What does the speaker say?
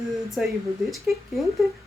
цієї водички киньте.